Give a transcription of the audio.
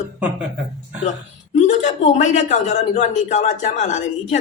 တော့ နင်တို့ထက်ပိုမိုက်တဲ့ကောင်ကျတော့ နင်တို့ကနေကောင်းလား ကျန်းမာလားလေ လီးဖြတ်။